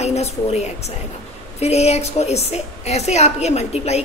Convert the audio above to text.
-4ax आएगा। फिर ax को इससे ऐसे आप ये मल्टीप्लाई।